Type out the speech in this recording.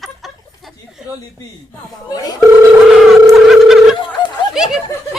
চিত্রলিপি।